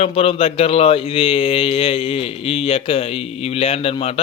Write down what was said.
పురం దగ్గరలో ఇది ఈ ల్యాండ్ అనమాట.